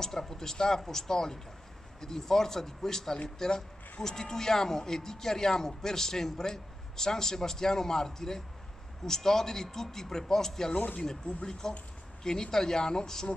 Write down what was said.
Nostra potestà apostolica ed in forza di questa lettera costituiamo e dichiariamo per sempre San Sebastiano Martire, custode di tutti i preposti all'ordine pubblico, che in italiano sono